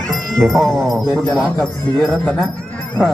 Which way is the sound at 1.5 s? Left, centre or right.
Left.